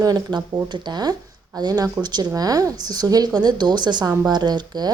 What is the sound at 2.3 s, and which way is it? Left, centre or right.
A woman's voice, right.